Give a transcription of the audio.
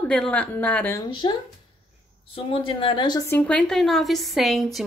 De naranja, sumo de naranja, 59 cêntimos.